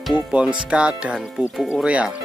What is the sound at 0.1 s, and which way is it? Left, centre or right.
Speech, right.